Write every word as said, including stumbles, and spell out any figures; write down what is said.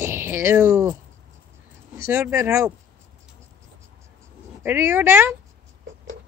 Ew. So did Hope. Ready to go down?